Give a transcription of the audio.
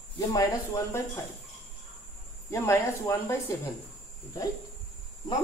ये -1/5, ये -1/7, right. Now.